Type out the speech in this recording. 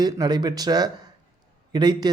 நடைபெற்ற இடைத்தேர்தலில்.